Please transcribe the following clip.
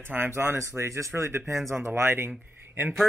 Times, honestly, it just really depends on the lighting. And